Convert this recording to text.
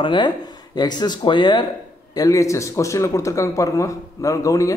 பாருங்க, X square LHS கொஸ்டினில் கொடுத்துருக்காங்க பாருங்கம்மா, நல்லா கவனிங்க.